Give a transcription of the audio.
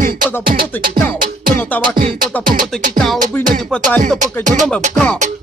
Tampoco estoy quitado. Yo no estaba aquí, tampoco estoy quitado. Vine dispuesto a esto porque yo no me he buscado.